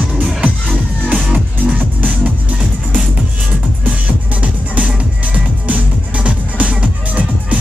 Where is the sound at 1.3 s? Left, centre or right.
Right.